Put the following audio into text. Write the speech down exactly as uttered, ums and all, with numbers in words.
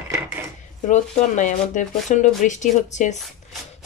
রোদ তো আর নাই, আমাদের প্রচন্ড বৃষ্টি হচ্ছে।